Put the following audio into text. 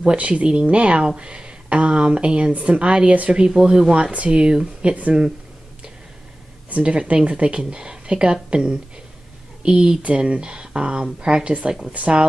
What she's eating now, and some ideas for people who want to get some different things that they can pick up and eat and practice, like with